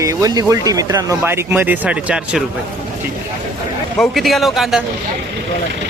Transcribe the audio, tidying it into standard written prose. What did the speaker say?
वल्ली गोल्टी मित्रांनो, बारीक मध्ये 450 रुपये. ठीक आहे. भाऊ, किती गेलो कांदा?